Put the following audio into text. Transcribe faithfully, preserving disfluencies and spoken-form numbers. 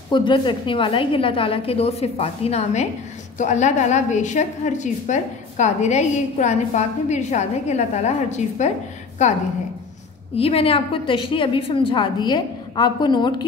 कुदरत रखने वाला। ये अल्लाह ताला के दो सिफ़ाती नाम हैं। तो अल्लाह ताला बेशक हर चीज़ पर कादिर है। ये कुरान पाक में भी इरशाद है कि अल्लाह ताला हर चीज़ पर कादिर है। ये मैंने आपको तशरीह अभी समझा दी है, आपको नोट की।